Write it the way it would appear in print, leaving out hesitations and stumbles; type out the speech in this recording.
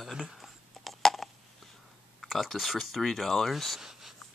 Got this for $3.